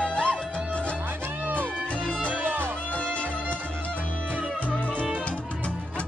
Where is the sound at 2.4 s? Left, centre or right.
Right.